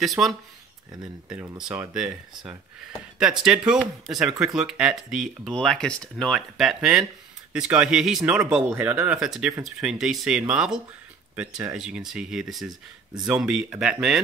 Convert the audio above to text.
This one, and then on the side there. So that's Deadpool. Let's have a quick look at the Blackest Night Batman. This guy here, he's not a bobblehead. I don't know if that's a difference between DC and Marvel, but as you can see here, this is Zombie Batman.